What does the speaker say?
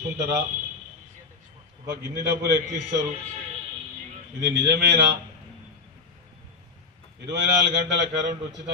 ఉంటారా? ఇన్ని డబ్బులు ఎట్లిస్తారు? ఇది నిజమేనా? 24 గంటల కరెంటు ఉచితంగా.